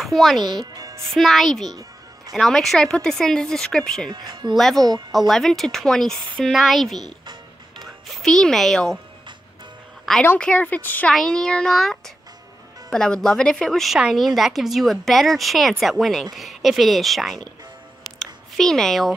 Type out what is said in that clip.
20 Snivy. And I'll make sure I put this in the description. Level 11 to 20 Snivy. Female. I don't care if it's shiny or not, but I would love it if it was shiny, and that gives you a better chance at winning if it is shiny. Female.